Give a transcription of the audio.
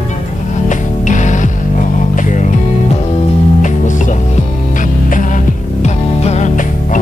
Girl. What's up?